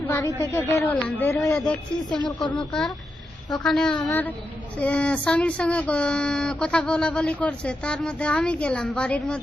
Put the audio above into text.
বাড়ি থেকে বের হলাম, বের হয়ে দেখছি শ্যামল কর্মকার ওখানে আমার স্বামীর সঙ্গে কথা বলা বলি করছে। তার মধ্যে আমি গেলাম বাড়ির মধ্যে।